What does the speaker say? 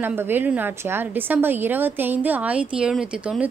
நம்ம வேலு நாச்சியார் டிசம்பர் 25, 1790.